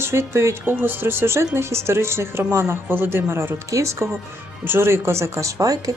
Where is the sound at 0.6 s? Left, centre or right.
Right.